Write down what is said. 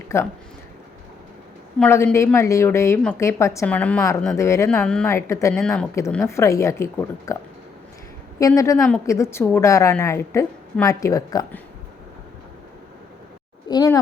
മുളകിന്റെയും മല്ലിയുടെയും ഒക്കെ പച്ചമണം മാറുന്നത് വരെ നന്നായിട്ട് തന്നെ നമുക്കിതൊന്ന് ഫ്രൈ ആക്കി കൊടുക്കാം. എന്നിട്ട് നമുക്കിത് ചൂടാറാനായിട്ട് മാറ്റി വെക്കാം. ഇനി.